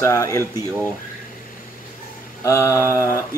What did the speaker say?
Sa LTO.